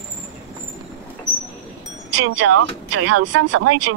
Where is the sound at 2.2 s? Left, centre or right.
Right.